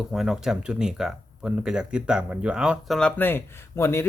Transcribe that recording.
หวยนอกแชมป์ชุดนี้ก็เพิ่นก็อยากติดตามกันอยู่เอาสำหรับในงวดนี้